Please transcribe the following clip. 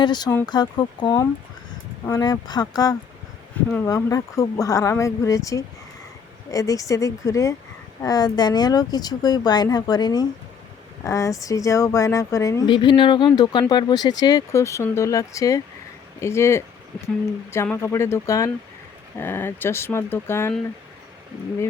এর সংখ্যা খুব কম, মানে ফাঁকা। আমরা খুব আরামে ঘুরেছি এদিক সেদিক ঘুরে। ড্যানিয়েলও কিছু কই বায়না করেনি, সৃজাও বায়না করেনি। বিভিন্ন রকম দোকানপাট বসেছে, খুব সুন্দর লাগছে। এই যে জামা কাপড়ের দোকান, চশমার দোকান।